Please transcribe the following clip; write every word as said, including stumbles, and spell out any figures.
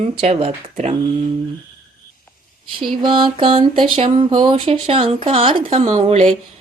ಪಂಚವಕ್ತ್ರಂ. ಶಿವಾಕಾಂತ ಶಂಭೋ ಶಶಾಂಕಾರ್ಧಮೌಳೆ.